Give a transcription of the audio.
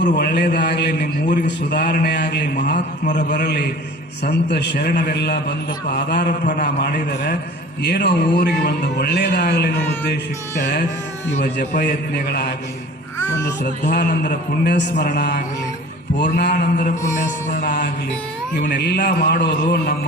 ಒಳ್ಳೇದಾಗಲಿ, ನಿಮ್ಮ ಊರಿಗೆ ಸುಧಾರಣೆ ಆಗಲಿ, ಮಹಾತ್ಮರ ಬರಲಿ, ಸಂತ ಶರಣರೆಲ್ಲ ಬಂದು ಪಾದಾರ್ಪಣ ಮಾಡಿದರೆ ಏನೋ ಊರಿಗೆ ಒಂದು ಒಳ್ಳೇದಾಗಲಿ ಅನ್ನೋ ಉದ್ದೇಶಕ್ಕೆ ಇವ ಜಪಯಜ್ಞಗಳಾಗಲಿ, ಒಂದು ಶ್ರದ್ಧಾನಂದರ ಪುಣ್ಯಸ್ಮರಣ ಆಗಲಿ, ಪೂರ್ಣಾನಂದರ ಪುಣ್ಯಸ್ಮರಣ ಆಗಲಿ, ಇವನ್ನೆಲ್ಲ ಮಾಡೋದು ನಮ್ಮ.